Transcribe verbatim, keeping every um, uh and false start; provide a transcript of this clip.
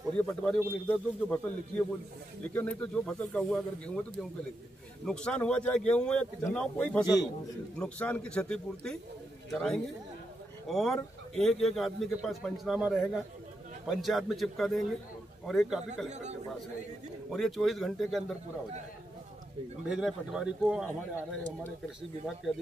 और ये पटवारियों को निर्देश दो जो फसल लिखी है वो लिखे, नहीं तो जो फसल का हुआ, अगर गेहूं है तो गेहूं का लिखे, नुकसान हुआ चाहे गेहूं हो या चना हो, कोई फसल हो, नुकसान की क्षतिपूर्ति कराएंगे। और एक एक आदमी के पास पंचनामा रहेगा, पंचायत में चिपका देंगे और एक कॉपी कलेक्टर के पास रहेगी और ये चौबीस घंटे के अंदर पूरा हो जाएगा। हम भेज रहे हैं पटवारी को, हमारे आ रहे हमारे कृषि विभाग के।